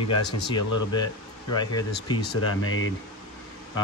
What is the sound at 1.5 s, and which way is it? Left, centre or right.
Speech, centre.